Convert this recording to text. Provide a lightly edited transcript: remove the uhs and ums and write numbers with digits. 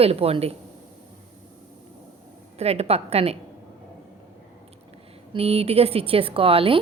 వెళ్ళిపోండి. థ్రెడ్ పక్కనే నీట్గా స్టిచ్ చేసుకోవాలి.